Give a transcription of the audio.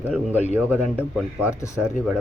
உங்கள் யோகதண்டம் பொன் பார்த்தசாரதி.